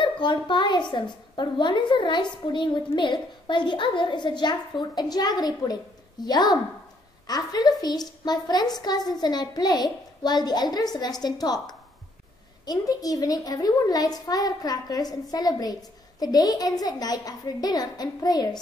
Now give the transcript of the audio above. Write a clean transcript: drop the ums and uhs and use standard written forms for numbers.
Are called payasams, but one is a rice pudding with milk while the other is a jackfruit and jaggery pudding. Yum! After the feast, my friends, cousins and I play while the elders rest and talk. In the evening, everyone lights firecrackers and celebrates. The day ends at night after dinner and prayers.